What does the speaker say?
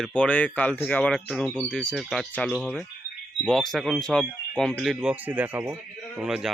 এরপরে কাল থেকে আবার একটা নতুন 30-এর কাজ চালু হবে। বক্স এখন সব কমপ্লিট বক্সই দেখাবো, তোমরা।